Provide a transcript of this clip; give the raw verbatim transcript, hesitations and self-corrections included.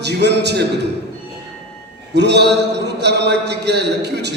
જીવન છે બધું. ગુરુ મહારાજ અમૃતધારામાં એક જગ્યાએ લખ્યું છે.